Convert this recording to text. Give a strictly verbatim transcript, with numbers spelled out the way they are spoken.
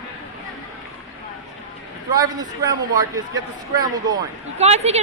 You thrive in the scramble, Marcus. Get the scramble going. You gotta take it.